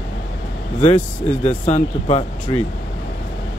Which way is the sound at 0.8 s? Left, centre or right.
Left.